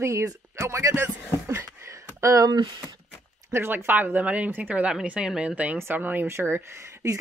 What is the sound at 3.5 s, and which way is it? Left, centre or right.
Speech, right.